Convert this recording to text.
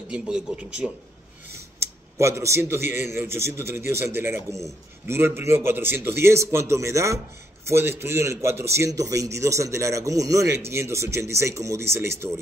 Tiempo de construcción. 410, en el 832 ante la era común. Duró el primero 410, ¿cuánto me da? Fue destruido en el 422 ante la era común, no en el 586 como dice la historia.